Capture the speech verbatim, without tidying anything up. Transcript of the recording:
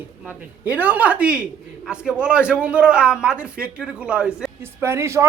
মাদি। এটাও মাদি। আজকে বলা হয়েছে বন্ধুরা, আহ, মাদির ফ্যাক্টরি খোলা হয়েছে স্প্যানিশ।